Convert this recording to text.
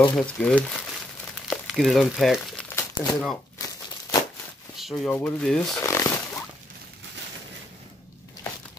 Oh, that's good. Get it unpacked, and then I'll show y'all what it is.